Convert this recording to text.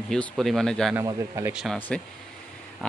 Huge পরিমাণে জায়নামাজের collection আছে।